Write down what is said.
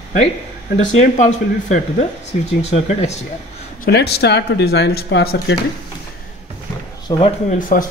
Right? And the same pulse will be fed to the switching circuit SCR. So let's start to design its power circuitry. So what we will first